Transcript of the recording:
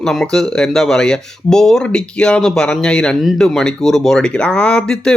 നമുക്ക് എന്താ പറയുക, ബോറടിക്കുക എന്ന് പറഞ്ഞാൽ ഈ 2 മണിക്കൂർ ബോറടിക്കില്ല. ആദ്യത്തെ